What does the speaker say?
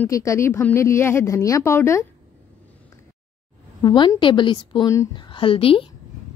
के करीब हमने लिया है धनिया पाउडर, 1 टेबलस्पून हल्दी।